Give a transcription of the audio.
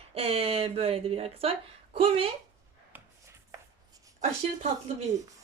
Böyle de bir arkası var. Komi aşırı tatlı bir